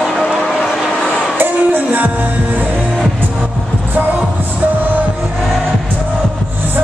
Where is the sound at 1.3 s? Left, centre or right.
Right.